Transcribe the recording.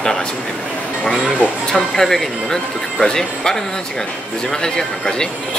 받아가시면 됩니다. 왕복 1,800엔이면 도쿄까지 빠르면 1시간, 늦으면 1시간 반까지.